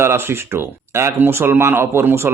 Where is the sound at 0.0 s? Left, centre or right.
Right.